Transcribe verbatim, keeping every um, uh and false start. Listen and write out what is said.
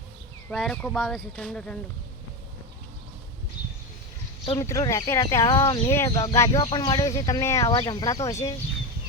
વાયરો ખૂબ આવે છે ઠંડો ઠંડો. તો મિત્રો, રાતે રાતે હવે મેં ગાજવા પણ મળ્યો છે, તમને અવાજ સંભળાતો હશે.